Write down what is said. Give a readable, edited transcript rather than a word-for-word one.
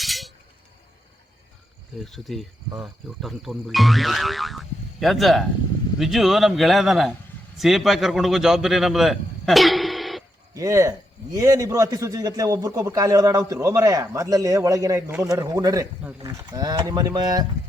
ಏ ಸುದಿ, ಇವು ಟರ್ನ್ ತೊಗೊಂಡ್ಬಿಡ್ಲಿ. ಯಜ್ಜ, ವಿಜು ನಮ್ ಗೆಳೆಯ ಅದಾನ, ಸೇಫಾಗಿ ಕರ್ಕೊಂಡು ಹೋಗೋ ಜವಾಬ್ದಾರಿ ನಮ್ದು. ಏ, ಏನಿಬ್ರು ಅತಿ ಸೂಚಿ ಗತ್ಲೆ ಒಬ್ರಿಗೊಬ್ರು ಕಾಲು ಎಳ್ದಾಡವ್ತಿರೋ ಮರ. ಮೊದ್ಲಲ್ಲಿ ಒಳಗೇನಾಯ್ತು ನೋಡು, ನಡ್ರಿ, ಹೋಗು ನಡ್ರಿ. ನಿಮ್ಮ ನಿಮ್ಮ.